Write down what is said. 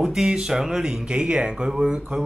啲上咗年紀嘅人，佢會。